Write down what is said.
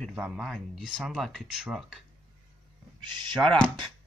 Than mine. You sound like a truck. Shut up!